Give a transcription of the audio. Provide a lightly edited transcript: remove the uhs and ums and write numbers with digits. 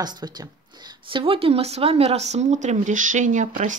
Здравствуйте! Сегодня мы с вами рассмотрим решение.